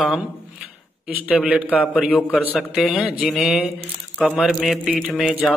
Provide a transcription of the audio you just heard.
शाम इस टेबलेट का प्रयोग कर सकते हैं। जिन्हें कमर में, पीठ में।